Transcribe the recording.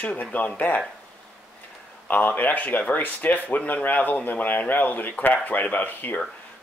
Tube had gone bad. It actually got very stiff, wouldn't unravel, and then when I unraveled it, it cracked right about here.